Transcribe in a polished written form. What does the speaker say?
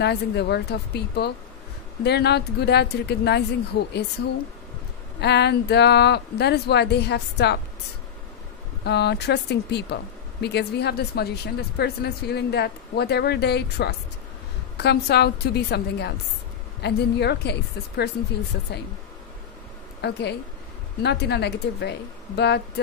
Recognizing the worth of people. They're not good at recognizing who is who. And that is why they have stopped trusting people. Because we have this magician, this person is feeling that whatever they trust comes out to be something else. And in your case, this person feels the same. Okay? Not in a negative way, but